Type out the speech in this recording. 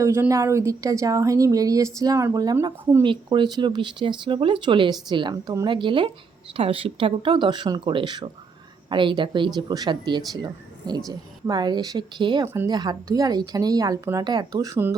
ওই জন্য আর ওই দিকটা যাওয়া হয়নি, বেরিয়ে এসেছিলাম। আর বললাম না খুব মেঘ করেছিল, বৃষ্টি আসছিলো বলে চলে এসেছিলাম। তোমরা গেলে শিব ঠাকুরটাও দর্শন করে এসো। আর এই দেখো, এই যে প্রসাদ দিয়েছিল, এই যে বাইরে এসে খেয়ে ওখান দিয়ে হাত ধুয়ে, আর এইখানে এই আলপনাটা এত সুন্দর।